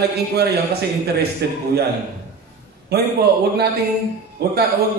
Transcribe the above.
Nag-inquire yan kasi interested po yan. Ngayon po, wag.